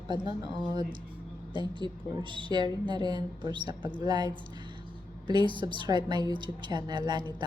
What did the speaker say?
Panonood. Thank you for sharing na rin, for sa pag-likes. Please subscribe my YouTube channel, Lani.